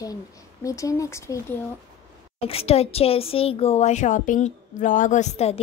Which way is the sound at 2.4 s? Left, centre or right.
Left.